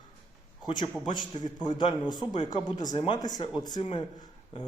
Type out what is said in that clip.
Хочу побачити відповідальну особу, яка буде займатися оцими.